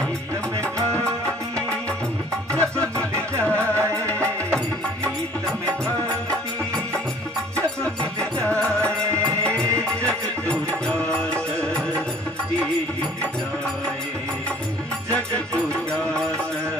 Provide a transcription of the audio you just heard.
प्रीत में भक्ति जब मिल जाए, प्रीत में भक्ति जब मिल जाए, जग तो क्या शक्ति हिल जाए, जग तो क्या।